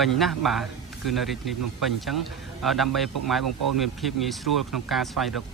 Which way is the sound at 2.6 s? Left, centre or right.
Centre.